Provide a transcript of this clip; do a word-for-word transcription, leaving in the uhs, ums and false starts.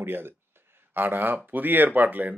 முடியாது. ஆனா புதிய ஏற்பாட்டுல.